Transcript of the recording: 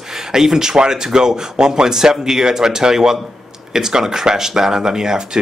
I even tried it to go 1.7 gigahertz. I tell you what, it's gonna crash then, and then you have to